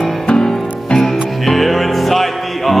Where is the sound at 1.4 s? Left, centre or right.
Centre.